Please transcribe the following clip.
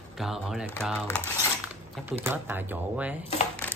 Trời ơi là trời, chắc tôi chết tại chỗ quá.